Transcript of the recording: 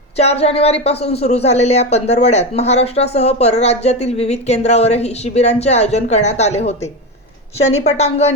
4 जानेवारीपासून सुरू झालेल्या या पंधरवड्यात महाराष्ट्रासह परराज्यातील विविध केंद्रावरही शिबिरांचे आयोजन करण्यात आले होते. शनी पटांगण.